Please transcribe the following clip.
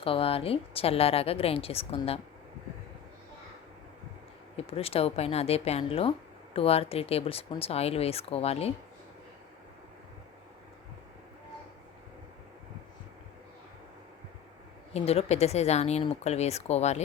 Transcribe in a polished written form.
చల్లారాగా grind చేసుకుందాం. ఇప్పుడు stove పైన అదే ప్యాన్లో 2 or 3 tablespoons oil వేసుకోవాలి. ఇందులో పెద్ద సైజు ఆనియన్ ముక్కలు వేసుకోవాలి.